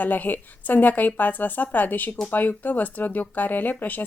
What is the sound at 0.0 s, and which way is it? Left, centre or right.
Speech, left.